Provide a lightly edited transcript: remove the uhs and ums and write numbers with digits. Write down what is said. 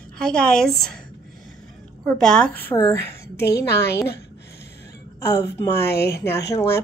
Hi guys, we're back for day 9 of my National.